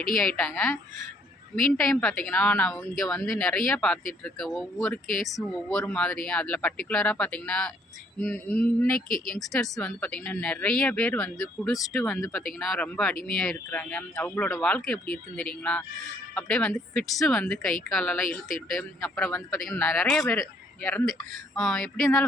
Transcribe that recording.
Ready ஆகிட்டாங்க. Mean time பார்த்தீங்கன்னா, நான் இங்கே வந்து நிறைய பார்த்துட்ருக்கேன். ஒவ்வொரு கேஸும் ஒவ்வொரு மாதிரியும். அதில் பர்டிகுலராக பார்த்தீங்கன்னா, இன்னைக்கு யங்ஸ்டர்ஸ் வந்து பார்த்திங்கன்னா நிறைய பேர் வந்து குடிச்சிட்டு வந்து பார்த்திங்கன்னா ரொம்ப அடிமையாக இருக்கிறாங்க. அவங்களோட வாழ்க்கை எப்படி இருக்குன்னு தெரியுங்களா? அப்படியே வந்து ஃபிட்ஸு வந்து கை காலெல்லாம் இழுத்துக்கிட்டு, அப்புறம் வந்து பார்த்திங்கன்னா நிறைய பேர் இறந்து எப்படி இருந்தாலும்.